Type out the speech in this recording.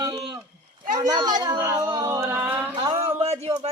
આવો બાજી.